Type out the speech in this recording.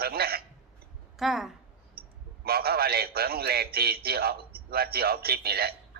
ผิงนะ ค่ะ บอกเขาว่าเลขเผิงเลขที่ออกว่าที่ออกคลิปนี่แหละ